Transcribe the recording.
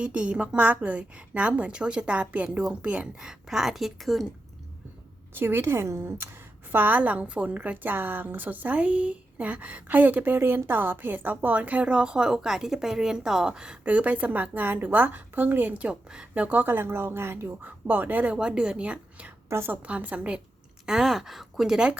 ดีมากๆเลยนะเหมือนโชคชะตาเปลี่ยนดวงเปลี่ยนพระอาทิตย์ขึ้น ชีวิตแห่งฟ้าหลังฝนกระจ่างสดใส นะใครอยากจะไปเรียนต่อ Page of Wands ใครรอคอยโอกาสที่จะไปเรียนต่อ หรือไปสมัครงานหรือว่าเพิ่งเรียนจบ แล้วก็กำลังรองานอยู่ บอกได้เลยว่าเดือนนี้ ประสบความสำเร็จ คุณจะได้